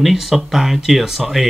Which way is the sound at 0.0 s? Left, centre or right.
Centre.